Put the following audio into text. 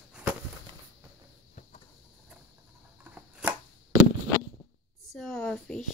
صافي.